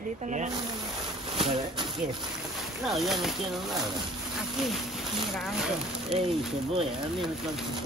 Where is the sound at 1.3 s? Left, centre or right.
Centre.